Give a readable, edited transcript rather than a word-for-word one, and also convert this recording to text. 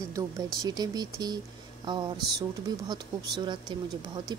दो बेडशीटें भी थी और सूट भी बहुत खूबसूरत थे, मुझे बहुत ही।